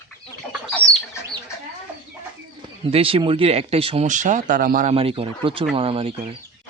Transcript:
দেশি মুরগির একটাই সমস্যা, তারা মারামারি করে, প্রচুর মারামারি করে।